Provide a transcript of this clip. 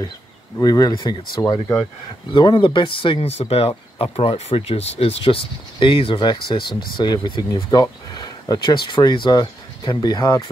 We really think it's the way to go. One of the best things about upright fridges is just ease of access and to see everything you've got. A chest freezer can be hard for